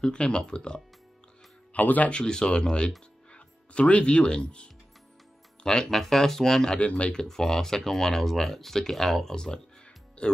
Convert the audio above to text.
Who came up with that? I was actually so annoyed. 3 viewings. Right? My first one, I didn't make it far. Second one, I was like, stick it out. I was like,